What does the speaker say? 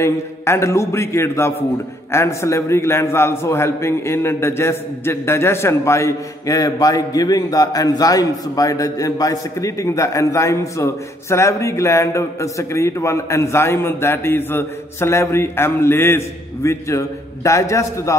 And lubricate the food. And salivary glands also helping in digestion by giving the enzymes, by secreting the enzymes. Salivary gland secrete one enzyme, that is salivary amylase, which digest the